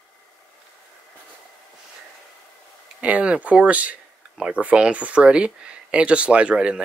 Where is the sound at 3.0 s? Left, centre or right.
Centre.